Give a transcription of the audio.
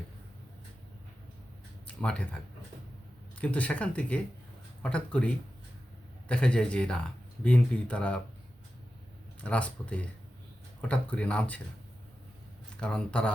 মাঠে থাকবে। কিন্তু সেখান থেকে হঠাৎ করেই দেখা যায় যে না, বিএনপি তারা রাজপথে হঠাৎ করে নামছে না, কারণ তারা।